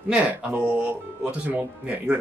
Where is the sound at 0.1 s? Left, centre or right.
Centre.